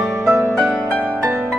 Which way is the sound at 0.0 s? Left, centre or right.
Right.